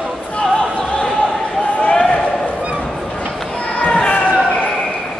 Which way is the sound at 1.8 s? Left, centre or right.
Left.